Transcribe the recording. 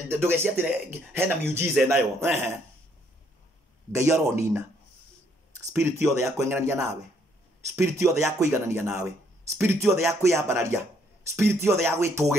Ndũgecie atĩ hena miujiza nayo. Ngai aronina spirit yothe ya kweng'erania nawe, spirit yothe ya kũiganania nawe, spirit yothe ya kwĩyambararia, spirit yothe ya gwĩtũgĩria.